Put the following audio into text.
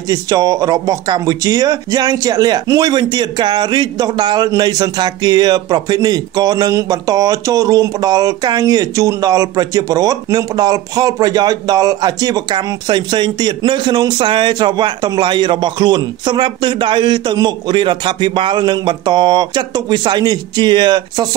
ទេសចររបស់កម្ពុជាយ៉ាងជាក់លាក់។ មួយវិញទៀត ការរីកដុះដាលនៃសណ្ឋាគារប្រភេទនេះក៏នឹងបន្តចូលរួមផ្ដល់ការងារជូនដល់ប្រជាពលរដ្ឋ និងផ្ដល់ផលប្រយោជន៍ដល់អាជីវកម្មផ្សេងៗទៀតនៅក្នុងខ្សែច្រវាក់តម្លៃរបស់ខ្លួន។ សម្រាប់ទិសដៅទៅមុខ រាជរដ្ឋាភិបាលនឹងបន្តចាត់ទុកវិស័យនេះជាសស